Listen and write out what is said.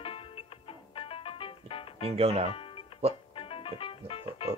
You can go now. What?